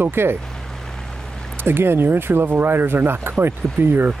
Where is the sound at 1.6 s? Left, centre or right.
Right.